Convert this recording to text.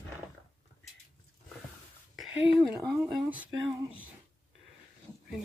Okay, when all else fails, I